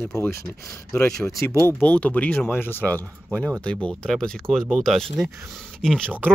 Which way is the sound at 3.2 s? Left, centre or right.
Centre.